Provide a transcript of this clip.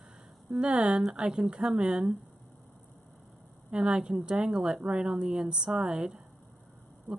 Then I can come in and I can dangle it right on the inside. Look.